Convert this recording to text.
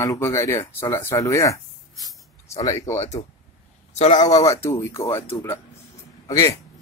Jangan lupa kat dia, solat selalu ya. Solat ikut waktu. Solat awal waktu, ikut waktu pula. Okey.